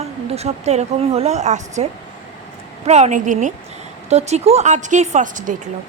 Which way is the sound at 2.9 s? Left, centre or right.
Right.